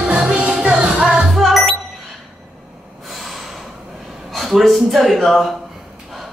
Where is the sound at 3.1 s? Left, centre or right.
Centre.